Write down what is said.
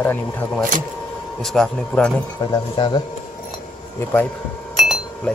अनि उठाएको माथि यसको आफ्नै पुरानै पहिला कहाँ गयो यो पाइपलाई।